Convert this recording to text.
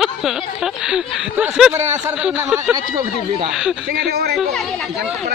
Kok sih pada asar tak nak ngaji kok ketibi ta? Sing ada orang kok.